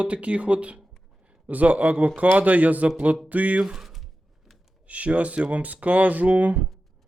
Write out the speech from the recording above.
Таких от за авокадо я заплатив. Сейчас я вам скажу.